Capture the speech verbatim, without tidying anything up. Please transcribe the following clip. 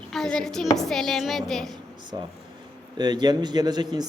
Hazreti Ümmü Seleme'dir. Sağ ol. Ee, gelmiş gelecek insan.